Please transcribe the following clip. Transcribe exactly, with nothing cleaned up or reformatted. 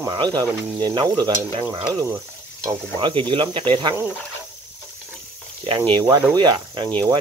Mỡ thôi mình nấu được rồi, mình ăn mỡ luôn rồi. Còn cục mỡ kia dữ lắm chắc để thắng. Chứ ăn nhiều quá đuối à, ăn nhiều quá.